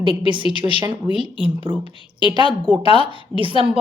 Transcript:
দেখবে situation will improve. এটা গোটা ডিসেম্বর।